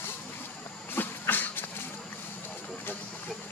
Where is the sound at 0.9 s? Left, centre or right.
Left.